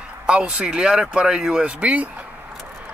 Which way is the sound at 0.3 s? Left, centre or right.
Centre.